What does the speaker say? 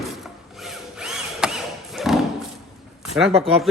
กำลังประกอบ